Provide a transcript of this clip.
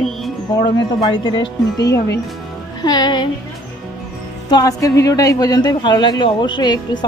গরমে তো বাড়িতে রেস্ট নিতেই হবে। হ্যাঁ। তো আজকের ভিডিওটা এই পর্যন্তই। ভালো লাগলে অবশ্যই একটু।